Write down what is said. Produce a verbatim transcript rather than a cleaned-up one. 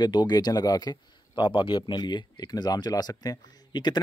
दो गेजें लगा के तो आप आगे अपने लिए एक निज़ाम चला सकते हैं। ये कितने।